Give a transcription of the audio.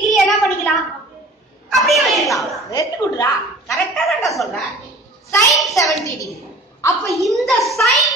என்ன பண்ணிக்கலாம்? அப்படியே வச்சுக்கலாம். வெரி குட்ரா, கரெக்டா தான்டா சொல்றேன். Sin 70 degree. அப்ப இந்த sin.